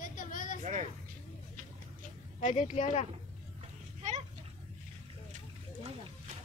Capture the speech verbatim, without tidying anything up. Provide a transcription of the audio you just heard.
এই দেখলি।